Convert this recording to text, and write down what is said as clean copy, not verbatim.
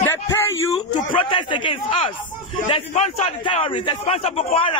They pay you to protest against us. They sponsor the terrorists. They sponsor Boko Haram.